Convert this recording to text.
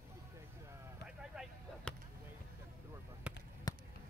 Right, right, right. Good work, bud.